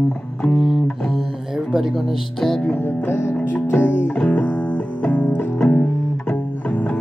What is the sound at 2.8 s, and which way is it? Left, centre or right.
Music, left.